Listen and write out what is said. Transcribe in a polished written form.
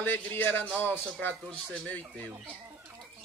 Alegria era nossa para todos ser meu e teu.